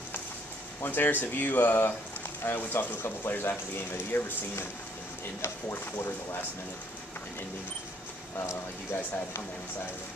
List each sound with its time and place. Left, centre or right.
0.8 s speech: left
5.4 s speech: left